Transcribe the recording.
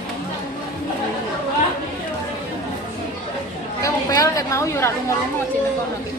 Kayak wong peol ket mau yo ora lunga-lunga jek ning kono.